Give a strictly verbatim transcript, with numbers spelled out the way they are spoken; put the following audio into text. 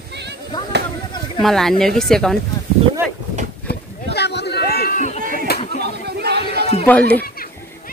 मलाई हान्ने हो कि सेकाउनु बलले।